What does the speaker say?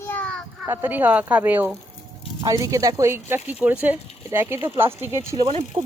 তাড়াতাড়ি খাবে ও। আর এদিকে দেখো এইটা কি করেছে, এটা একে তো প্লাস্টিকের ছিল, মানে খুব।